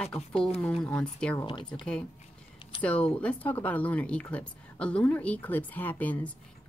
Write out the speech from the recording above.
Like a full moon on steroids, okay? So let's talk about a lunar eclipse. A lunar eclipse happens